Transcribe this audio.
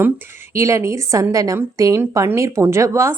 இளநீர், சந்தனம், தேன், பன்னீர் போன்ற வாச.